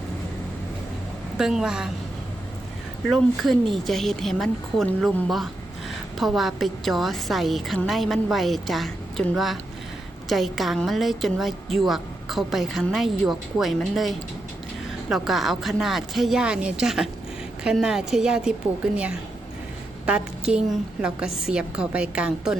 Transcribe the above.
เบิ่งว่า ลมคืนนี้จะเฮ็ดให้มันโค่นล้มบ่ เพราะว่าไปเจาะไส้ข้างในมันไว้จ้ะ จนว่าใจกลางมันเลย จนว่าหยวกเข้าไปข้างในหยวกกล้วยมันเลย แล้วก็เอาคะน้าไชยาเนี่ยจ้ะ คะน้าไชยาที่ปลูกอยู่เนี่ย ตัดกิ่งแล้วก็เสียบเข้าไปกลางต้น